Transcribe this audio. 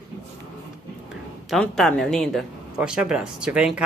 Então tá, minha linda. Forte abraço. Se tiver em casa.